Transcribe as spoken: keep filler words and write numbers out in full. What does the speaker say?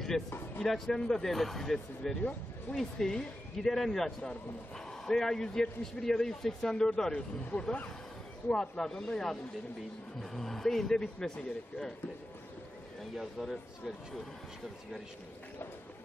Ücretsiz. İlaçlarını da devlet ücretsiz veriyor. Bu isteği gideren ilaçlar bunlar. Veya yüz yetmiş bir ya da yüz seksen dördü arıyorsunuz burada. Bu hatlardan da yardım. Benim beynim bitmedi. Beyin de bitmesi gerekiyor. Evet. Ben yazları sigara içiyordum, kışları sigara içmiyordum.